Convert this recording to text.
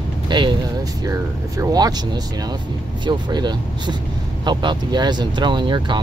Hey, if you're watching this, you know, if you feel free to help out the guys and throw in your comments.